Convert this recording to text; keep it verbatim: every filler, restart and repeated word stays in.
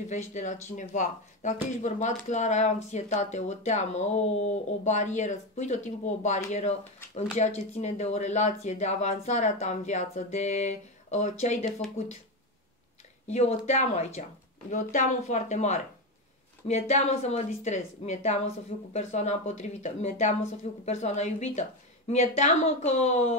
Privești de la cineva. Dacă ești bărbat, clar ai o anxietate, o teamă, o, o barieră. Spui tot timpul o barieră în ceea ce ține de o relație, de avansarea ta în viață, de uh, ce ai de făcut. E o teamă aici. E o teamă foarte mare. Mi-e teamă să mă distrez, mi-e teamă să fiu cu persoana potrivită, mi-e teamă să fiu cu persoana iubită, mi-e teamă că